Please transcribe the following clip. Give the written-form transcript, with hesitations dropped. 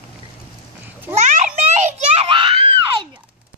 Let me get in!